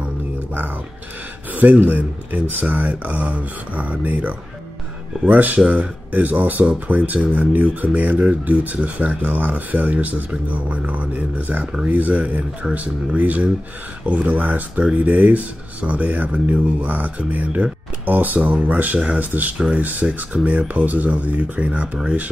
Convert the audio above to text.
Only allow Finland inside of NATO. Russia is also appointing a new commander due to the fact that a lot of failures has been going on in the Zaporizhzhia and Kherson region over the last 30 days. So they have a new commander. Also, Russia has destroyed 6 command posts of the Ukraine operation.